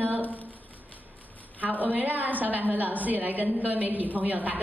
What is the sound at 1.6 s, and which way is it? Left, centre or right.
A woman's voice, right.